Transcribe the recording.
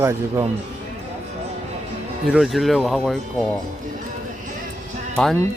지금 이루어지려고 하고 있고, 반.